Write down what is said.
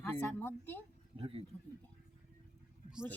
খাঁচার মধ্যে ঢুকিয়ে ঢুকিয়ে দেয়।